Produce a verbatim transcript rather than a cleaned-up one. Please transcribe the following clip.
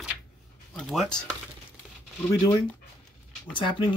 Like, what? What are we doing? What's happening?